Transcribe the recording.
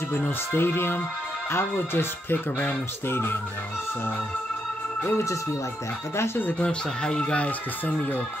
But no stadium. I would just pick a random stadium though, so it would just be like that. But that's just a glimpse of how you guys could send me your request.